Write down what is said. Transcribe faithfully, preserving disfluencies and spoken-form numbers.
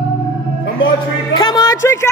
Come on, Trika. Come on, Trika.